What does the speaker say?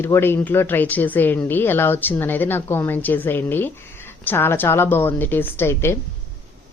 మీరు కూడా ఇంట్లో ట్రై చేసేయండి. ఎలా వచ్చిందనేది నాకు కామెంట్ చేసేయండి. చాలా చాలా బాగుంది టేస్ట్ అయితే.